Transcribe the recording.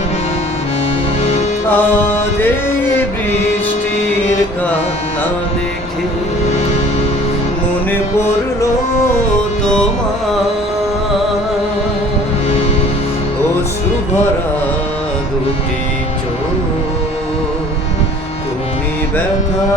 আজ এই বৃষ্টির কান্না দেখে মনে পড়লো তোমার অশ্রু ভরা দুটি চোখ, তুমি ব্যথা।